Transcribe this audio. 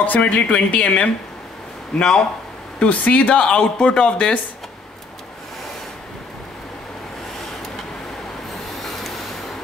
Approximately 20 mm. Now to see the output of this,